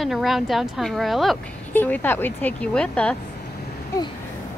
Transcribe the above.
Around downtown Royal Oak. So we thought we'd take you with us.